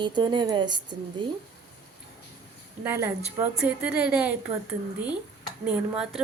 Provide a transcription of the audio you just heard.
నెయ్యితోనే వేస్తుంది. నా lunch box అయితే రెడీ అయిపోతుంది. నేను మాత్రం.